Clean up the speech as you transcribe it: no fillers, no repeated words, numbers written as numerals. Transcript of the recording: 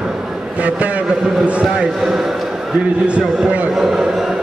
Fotógrafo do site, dirigir-se ao pódio.